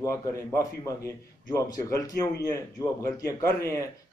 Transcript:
दुआ करें, माफ़ी मांगें जो हमसे गलतियाँ हुई हैं, जो हम गलतियाँ कर रहे हैं।